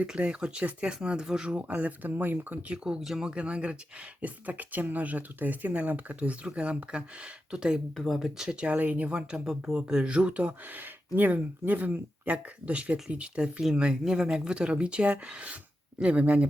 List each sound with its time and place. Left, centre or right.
0.2 s speech: centre; by 2.7 s right
2.7 s speech: centre
7.9 s speech: centre
8.4 s speech: centre
8.7 s speech: right
9.0 s speech: centre